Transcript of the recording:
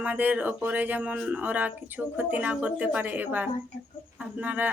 আমাদের ওপরে যেমন ওরা কিছু ক্ষতি না করতে পারে। এবার আপনারা।